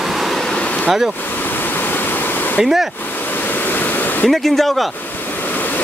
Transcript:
आ जाओ। इन्हें इन्हें किन जाओगा?